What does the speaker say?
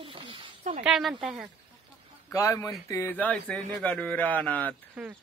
काय म्हणताय? हा. काय म्हणते, जायचंय, निघालोय रानात.